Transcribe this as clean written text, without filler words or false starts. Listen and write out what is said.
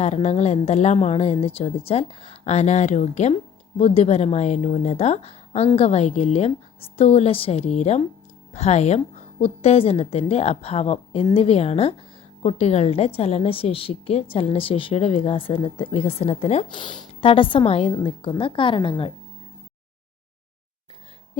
കാരണങ്ങൾ എന്തെല്ലാമാണ് എന്ന് ചോദിച്ചാൽ അനാരോഗ്യം, ബുദ്ധിപരമായ ന്യൂനത, അംഗവൈകല്യം, സ്ഥൂല ശരീരം, ഭയം, ഉത്തേജനത്തിൻ്റെ അഭാവം എന്നിവയാണ് കുട്ടികളുടെ ചലനശേഷിയുടെ വികസനത്തിന് തടസ്സമായി നിൽക്കുന്ന കാരണങ്ങൾ.